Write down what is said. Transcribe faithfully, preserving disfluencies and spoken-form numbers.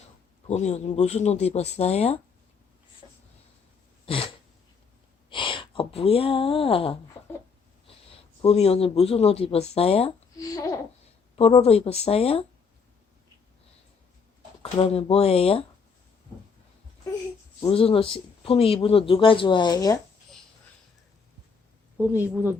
봄이 오늘 무슨 옷 입었어요? 아, 뭐야. 봄이 오늘 무슨 옷 입었어요? 뽀로로 입었어요? 그러면 뭐예요? 무슨 옷, 봄이 입은 옷 누가 좋아해요? 봄이 입은 옷.